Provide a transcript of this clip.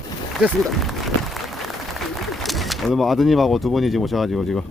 됐습니다. 오늘 뭐 아드님하고 두 분이 지금 오셔가지고 지금.